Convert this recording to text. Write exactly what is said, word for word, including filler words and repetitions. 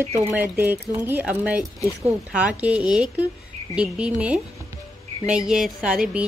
तो मैं देख लूँगी। अब मैं इसको उठा के एक डिब्बी में मैं ये सारे बीज।